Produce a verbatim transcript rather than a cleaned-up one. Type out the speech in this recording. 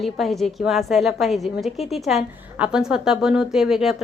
पाहिजे किंवा असायला पाहिजे. म्हणजे किती छान आपण स्वतः बनवतोय वेगळ्या.